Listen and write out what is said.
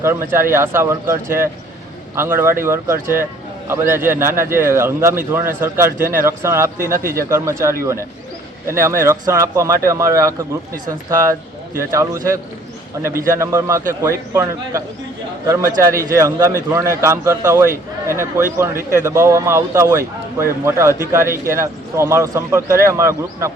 કર્મચારી, આશા વર્કર છે, આંગણવાડી વર્કર છે, આ બધા જે નાના જે હંગામી ધોરણે સરકાર જેને રક્ષણ આપતી નથી જે કર્મચારીઓને, એને અમે રક્ષણ આપવા માટે અમારે આખા ગ્રુપની સંસ્થા જે ચાલુ છે. અને બીજા નંબરમાં કે કોઈ પણ કર્મચારી જે હંગામી ધોરણે કામ કરતા હોય એને કોઈ પણ રીતે દબાવવામાં આવતા હોય કોઈ મોટા અધિકારી કે એના, તો અમારો સંપર્ક કરે. અમારા ગ્રુપના.